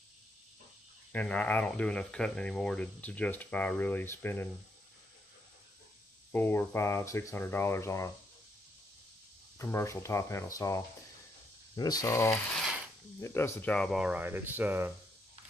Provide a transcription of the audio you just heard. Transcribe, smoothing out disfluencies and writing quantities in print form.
And I don't do enough cutting anymore to justify really spending $400, $500, $600 on a commercial top handle saw. And this saw, it does the job all right. It's